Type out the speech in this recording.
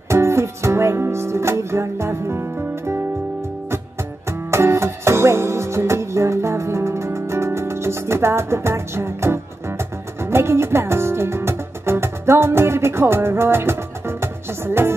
50 ways to leave your lover. 50 ways to leave your lover. Just deep out the back track, making you plans to. Don't need to be coy, Roy. Just listen.